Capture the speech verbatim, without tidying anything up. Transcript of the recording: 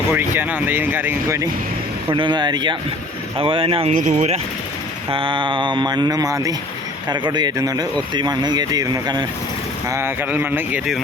കുഴിക്കാനോ എന്തെങ്കിലും കാര്യങ്ങൾക്ക് വേണ്ടി കൊണ്ടുവന്നതായിരിക്കാം. അതുപോലെ തന്നെ അങ്ങ് ദൂരെ ആ, മണ്ണ് മാന്തി കരക്കോട്ട് കയറ്റുന്നുണ്ട്. ഒത്തിരി മണ്ണ് കയറ്റിയിരുന്നു, കടൽ ആ, കടൽ മണ്ണ് കയറ്റിയിരുന്നു.